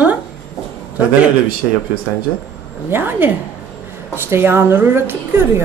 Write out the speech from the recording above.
Neden öyle bir şey yapıyor sence? Yani işte Yağnur'u rakip görüyor.